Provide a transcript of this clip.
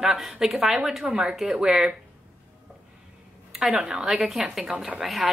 Not like if I went to a market where, I don't know, like I can't think on the top of my head.